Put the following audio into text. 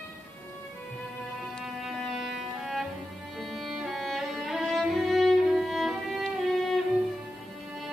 (no speech)